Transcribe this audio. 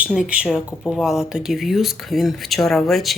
Ручник, що я купувала тоді в Юск, він вчора ввечері.